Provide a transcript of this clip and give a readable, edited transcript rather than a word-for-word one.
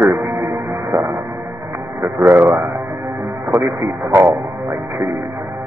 Leaves can grow 20 feet tall, like trees.